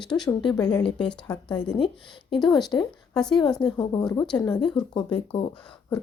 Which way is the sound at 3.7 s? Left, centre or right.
Centre.